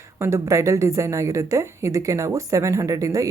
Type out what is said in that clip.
ಒಂದು bridal design ಆಗಿರುತ್ತೆ. ಇದಕ್ಕೆ ನಾವು 700ರಿಂದ.